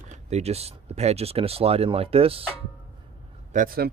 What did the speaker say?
The pad's just going to slide in like this. That's simple.